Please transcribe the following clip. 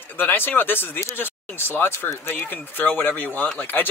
The nice thing about this is these are just slots for that you can throw whatever you want. Like, I